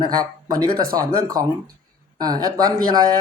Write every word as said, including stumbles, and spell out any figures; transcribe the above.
นะครับ วันนี้ก็จะสอนเรื่องของอ่า Advanced VLAN.